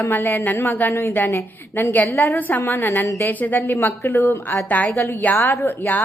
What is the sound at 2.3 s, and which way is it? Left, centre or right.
Speech, left.